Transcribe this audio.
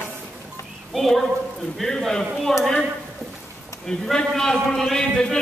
Four, it appears I have four here. And if you recognize one of the names, they've been